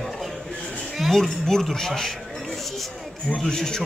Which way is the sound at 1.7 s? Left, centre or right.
Centre.